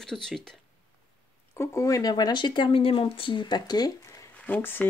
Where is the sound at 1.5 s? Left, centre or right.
Left.